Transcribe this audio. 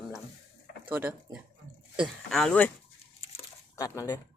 ลำ โทษเด้อ เนี่ย เออ เอาลุย กัดมาเลย